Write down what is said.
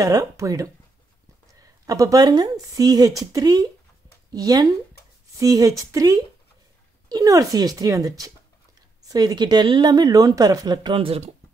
போயிடும். அப்போ பாருங்கள், CH3 N CH3 இன்னொரு CH3 வந்துடுச்சு. ஸோ இதுக்கிட்ட எல்லாமே lone pair of electrons இருக்கும்.